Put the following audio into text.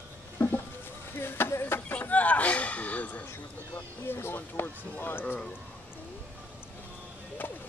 There's the frog. Is that shrimp? Yeah. Going towards the light.